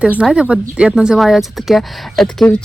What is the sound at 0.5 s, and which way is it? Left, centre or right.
Speech, centre.